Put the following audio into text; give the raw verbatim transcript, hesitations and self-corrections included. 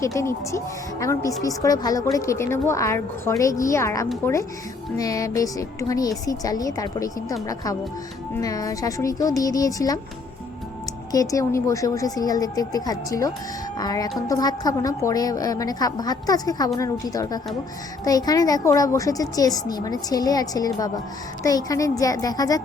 কেটে নিচ্ছি। এখন পিস পিস করে ভালো করে কেটে নেবো, আর ঘরে গিয়ে আরাম করে বেশ একটুখানি এসি চালিয়ে তারপরে কিন্তু আমরা খাবো। শাশুড়িকেও দিয়ে দিয়েছিলাম কেটে, উনি বসে বসে সিরিয়াল দেখতে দেখতে খাচ্ছিল। আর এখন তো ভাত খাবো না, পরে মানে ভাত তো আজকে খাবো না, রুটি তরকা খাবো। তো এখানে দেখো ওরা বসেছে চেস নিয়ে, মানে ছেলে আর ছেলের বাবা। তো এখানে দেখা যাক।